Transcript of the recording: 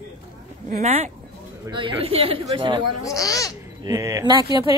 Mac. Oh, yeah. Yeah. Mac, you gonna put it?